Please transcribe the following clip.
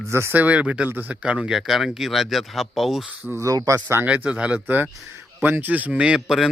जसं वेळ भेटेल तसं काढून घ्या, कारण की राज्यात हा पाऊस जवळपास सांगायचं झालं तर 25 मे पर्यंत.